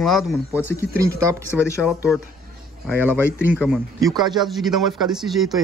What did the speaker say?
Lado, mano, pode ser que trinque, tá? Porque você vai deixar ela torta. Aí ela vai e trinca, mano. E o cadeado de guidão vai ficar desse jeito aí.